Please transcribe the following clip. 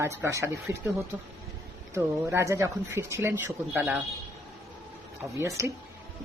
রাজপ্রাসাদে ফিরতে হতো। তো রাজা যখন ফিরছিলেন, শকুন্তলা অবভিয়াসলি।